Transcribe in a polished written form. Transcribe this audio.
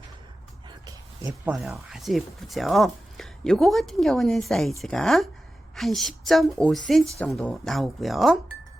이렇게 예뻐요. 아주 예쁘죠. 요거 같은 경우는 사이즈가 한 10.5cm 정도 나오고요.